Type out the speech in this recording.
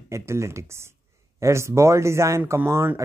athletics. Its bold design command.